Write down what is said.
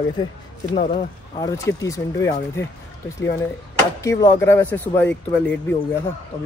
गए थे, कितना हो रहा था, 8:30 पे आ गए थे, तो इसलिए मैंने अक्की व्लॉग करा। वैसे सुबह एक तो मैं लेट भी हो गया था, तो अभी।